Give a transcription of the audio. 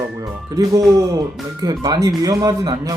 그리고 이렇게 많이 위험하진 않냐고.